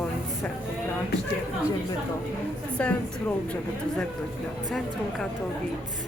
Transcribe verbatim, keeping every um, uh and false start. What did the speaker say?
Słońce. Właśnie idziemy do centrum, żeby tu zerknąć na centrum Katowic.